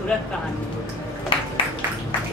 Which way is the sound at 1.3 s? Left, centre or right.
Left.